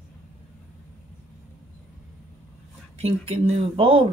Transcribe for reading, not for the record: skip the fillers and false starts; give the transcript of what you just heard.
Pink Nouveau.